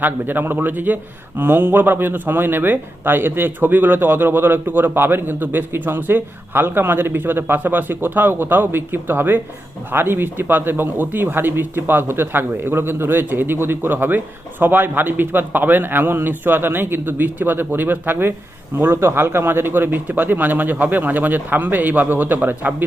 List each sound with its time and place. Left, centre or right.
0.0 s a man's voice: right